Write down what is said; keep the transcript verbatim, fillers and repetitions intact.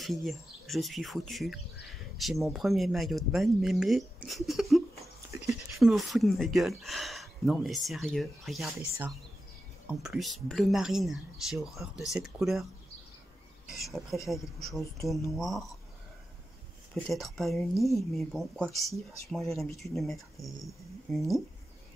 Fille, je suis foutue. J'ai mon premier maillot de bain, mémé. Je me fous de ma gueule. Non mais sérieux, regardez ça. En plus, bleu marine, j'ai horreur de cette couleur. J'aurais préféré quelque chose de noir. Peut-être pas uni, mais bon, quoi que si, parce que moi j'ai l'habitude de mettre des unis.